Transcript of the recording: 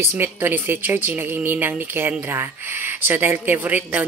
Smith to ni si Church, yung naging ninang ni Kendra. So dahil favorite daw